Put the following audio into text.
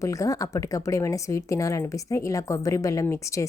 సింపుల్గా అప్పటికప్పుడు ఏమైనా స్వీట్ తినాలనిపిస్తే ఇలా కొబ్బరి బెల్లం మిక్స్ చేసి.